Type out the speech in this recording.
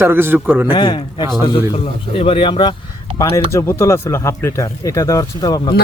আরো কিছু যোগ করবেন নাকি? হ্যাঁ, extra যোগ করলাম। এবারে আমরা পানির যে বোতল আছিল হাফ লিটার, এটা দেওয়ার চিন্তা ভাবনা।